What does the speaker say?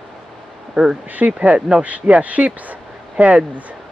Or sheep head, no, yeah, sheep's heads.